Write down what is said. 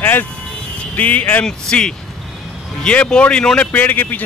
SDMC, ये board इन्होंने पेड़ के पीछे।